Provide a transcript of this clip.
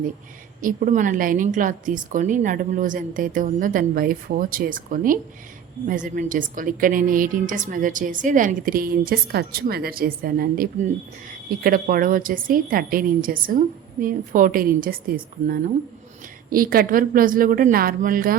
ఇప్పుడు మనం lining cloth తీసుకొని నడుము లూజ్ ఎంతైతే ఉందో దాన్ని బై 4 చేసుకొని మెజర్మెంట్ చేసుకోవాలి. ఇక్కడ నేను 8 ఇంచెస్ మెజర్ చేసి దానికి 3 ఇంచెస్ ఖర్చు మెజర్ చేశానండి. ఇప్పుడు ఇక్కడ పొడవు వచ్చేసి 13 ఇంచెస్, నేను 14 ఇంచెస్ తీసుకున్నాను. ఈ కట్ వర్క్ బ్లౌజ్లో కూడా నార్మల్గా.